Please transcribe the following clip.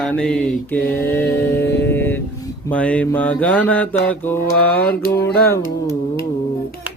నీకే, మహిమ ఘనతకు అర్హుడవు.